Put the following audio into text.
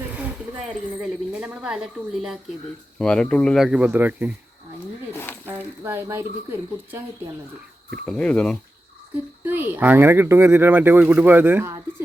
കൂട്ടിൽ കയറിയുന്നതല്ലേ, പിന്നെ നമ്മൾ വലട്ട് ഉള്ളിലാക്കിയത്. വലട്ടുള്ളിലാക്കി ഭദ്രാക്കി. ഇനി വരും, മരുവിക്ക് വരും, പുടിച്ചാൻ കിട്ടിയാൽ മതി. കിട്ടുന്ന എഴുതണോ? കിട്ടുവേ. അങ്ങനെ കിട്ടും കരുതിയിട്ടാണ് മറ്റേ കോഴിക്കൂട്ടി പോയത്. അത്.